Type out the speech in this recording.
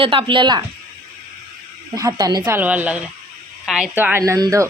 आपल्याला हाताने चालवायला लागला. काय तो आनंद.